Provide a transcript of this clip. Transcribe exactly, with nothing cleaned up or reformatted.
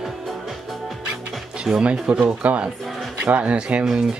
Chứa Mac Pro các bạn các bạn xem mình.